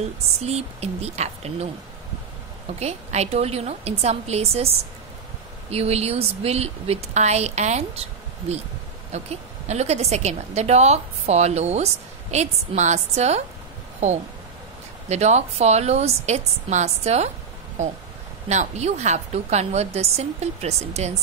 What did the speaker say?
Sleep in the afternoon. Okay, I told you, no, in some places you will use will with I and we. Okay, now look at the second one. The dog follows its master home. The dog follows its master home. Now you have to convert the simple present tense.